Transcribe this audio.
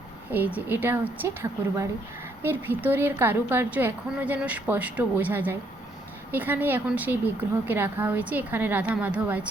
এই যে এটা হচ্ছে ঠাকুরবাড়ি। এর ভিতরের কারুকার্য এখনও যেন স্পষ্ট বোঝা যায়। এখানে এখন সেই বিগ্রহকে রাখা হয়েছে। এখানে রাধা মাধব আছে।